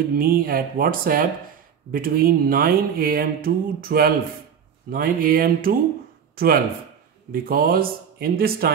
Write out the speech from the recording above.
Me at WhatsApp between 9 a.m. to 12, 9 a.m. to 12, because in this time.